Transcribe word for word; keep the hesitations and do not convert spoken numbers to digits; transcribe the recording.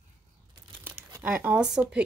I also picked